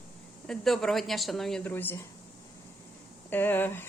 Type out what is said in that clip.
Доброго дня, шановні друзі.